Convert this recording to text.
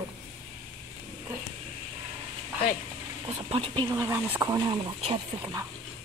Good. Alright, there's a bunch of people around this corner. I'm gonna try to freak them out.